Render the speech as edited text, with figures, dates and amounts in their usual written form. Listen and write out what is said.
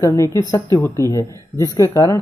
करने की शक्ति होती है, जिसके कारण।